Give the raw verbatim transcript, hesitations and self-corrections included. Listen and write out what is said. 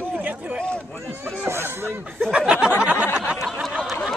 Get to it. What is this, wrestling?